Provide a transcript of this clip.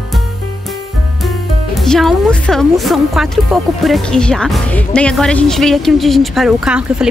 Já almoçamos, são 4 e pouco por aqui já. Daí agora a gente veio aqui onde a gente parou o carro, que eu falei